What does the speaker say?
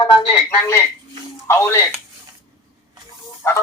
นั่งเลข นั่งเลข เอาเลข